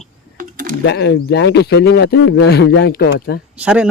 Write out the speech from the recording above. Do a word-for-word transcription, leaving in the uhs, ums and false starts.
Bank spelling Aathe, bank ఆతా. సరే.